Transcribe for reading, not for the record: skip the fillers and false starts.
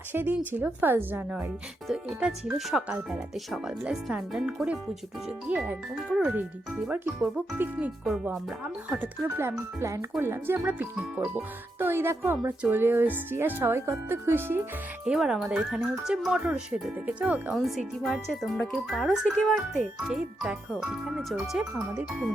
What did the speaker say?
সেদিন ছিল 1 জানুয়ারি। তো এটা ছিল সকালবেলাতে। সকালবেলায় স্নান টান করে পুজো টুজো দিয়ে একদম পুরো রেডি। এবার কি করব, পিকনিক করব আমরা। আমরা হঠাৎ করে প্ল্যান প্ল্যান করলাম যে আমরা পিকনিক করব। তো এই দেখো আমরা চলেও এসেছি আর সবাই কত খুশি। এবার আমাদের এখানে হচ্ছে মটর সেদ্ধ, দেখেছো কেমন সিটি মারছে? তোমরা কেউ পারো সিটি মারতে? এই দেখো এখানে চলছে আমাদের।